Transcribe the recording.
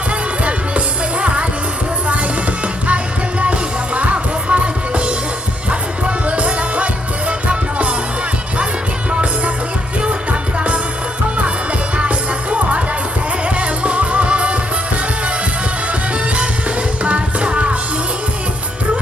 จากนี้ไปหาดีอยู่ไส ไอ้จังได้ละมาพบมาเจออันความเบอละคอยเจอกับน้องอันคิดมองละคิดคิ้วตามตามเอาหวังได้อายละขอได้แต่มอง เกิดมาชาตินี้รู้